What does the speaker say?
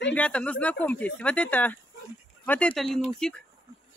Ребята, ну знакомьтесь, вот это Ленусик.